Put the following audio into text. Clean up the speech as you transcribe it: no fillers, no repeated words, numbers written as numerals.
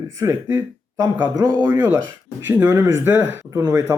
Sürekli tam kadro oynuyorlar. Şimdi önümüzde bu turnuvayı tam